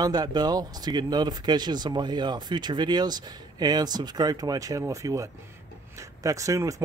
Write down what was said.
On that bell to get notifications of my future videos, and subscribe to my channel if you would. Back soon with more.